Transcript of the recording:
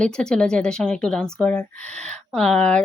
ইচ্ছা ছিল যে এদের সঙ্গে একটু ডান্স করার। আর।